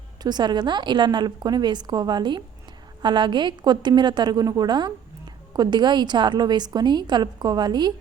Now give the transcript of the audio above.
చూసారు కదా, ఇలా నలుపుకొని వేసుకోవాలి. అలాగే కొత్తిమీర తరుగును కూడా కొద్దిగా ఈ చారులో వేసుకొని కలుపుకోవాలి.